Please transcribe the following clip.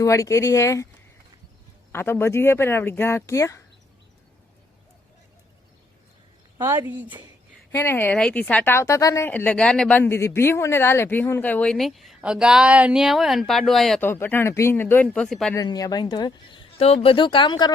ધુવાડી કરી હે. આ તો બધું હે, પણ આપણી ગા ક્યાં હારી હે ને? હે રાઈતી સાટા આવતા હતા ને, એટલે ગાને બાંધી દીધી. ભીહું ને હાલે, ભીહું કઈ હોય નહીં. ગા ન્યા હોય અને પાડો આયા તો પટાણે ભીહને દોઈને પછી પાડા ન્યા બાંધ્યો હોય. તો બધું કામ કરવા.